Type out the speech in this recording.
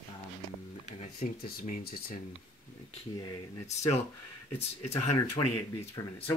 And I think this means it's in key A, and it's still, it's 128 beats per minute. So.